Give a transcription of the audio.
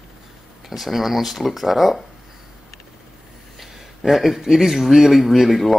In case anyone wants to look that up. Now, it is really, really